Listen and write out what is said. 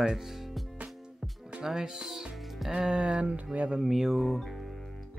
Right. Looks nice. And we have a Mew.